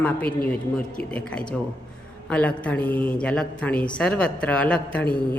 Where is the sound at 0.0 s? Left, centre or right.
Centre.